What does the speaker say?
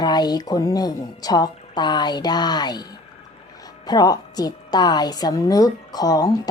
รคนหนึ่งช็อกตายได้ เพราะจิตใต้สำนึกของ